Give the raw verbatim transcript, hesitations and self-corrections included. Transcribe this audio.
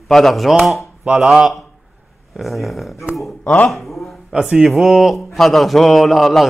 Pas d'argent, voilà. Hein? Asseyez-vous, pas d'argent.